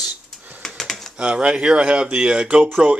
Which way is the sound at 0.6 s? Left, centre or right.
Centre.